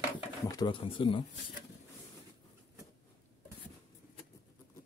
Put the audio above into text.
Macht aber keinen Sinn, ne?